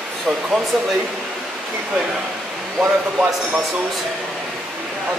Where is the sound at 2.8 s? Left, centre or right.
Right.